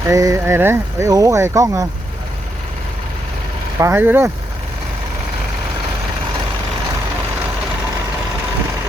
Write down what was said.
ไอ้ไหน ไอ้โอ ไอ้กล้องเหรอ ฝากให้ด้วยเด้อ